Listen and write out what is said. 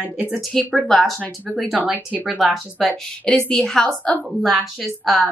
And it's a tapered lash, and I typically don't like tapered lashes, but it is the House of Lashes.